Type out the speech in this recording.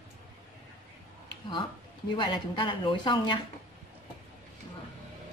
Đó, như vậy là chúng ta đã nối xong nha. Đó.